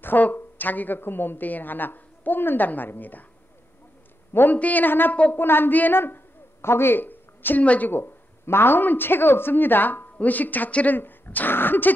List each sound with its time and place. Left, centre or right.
0.0 s a woman's voice: left
4.3 s a man's voice: left
5.1 s a woman's voice: left
5.4 s a woman's voice: left
7.9 s a woman's voice: left